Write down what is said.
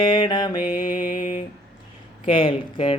കേൾക്കണമേ. കേൾക്കണമേ.